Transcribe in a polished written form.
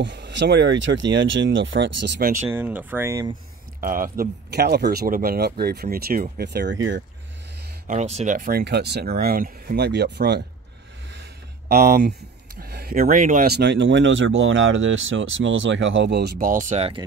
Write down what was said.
Somebody already took the engine, the front suspension, the frame. The calipers would have been an upgrade for me too if they were here. I don't see that frame cut sitting around. It might be up front. It rained last night and the windows are blown out of this, so it smells like a hobo's ball sack in